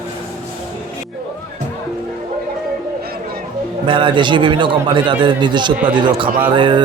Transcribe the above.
মেলায় দেশীয় বিভিন্ন কোম্পানি তাদের নিজস্ব উৎপাদিত খাবারের।